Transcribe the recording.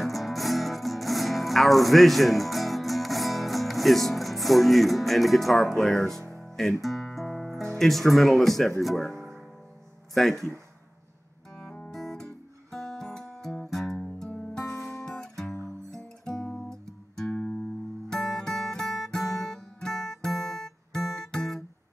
Our vision is for you and the guitar players and instrumentalists everywhere. Thank you.